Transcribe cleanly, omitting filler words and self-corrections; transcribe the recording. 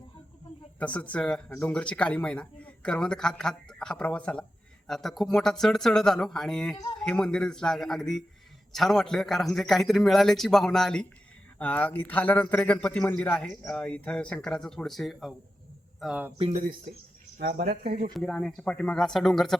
तसंच डोंगरची काळी मैना, करवंद खात खात हा प्रवास आला. आता खूप मोठा चढ चढत आलो आणि हे मंदिर दिसलं, अगदी छान वाटलं, कारण जे काहीतरी मिळाल्याची भावना आली. इथं आल्यानंतर एक गणपती मंदिर आहे. इथं शंकराचं थोडेसे पिंड दिसते. बऱ्याच काही गोष्टी आणि याच्या पाठीमागं असा डोंगरचा.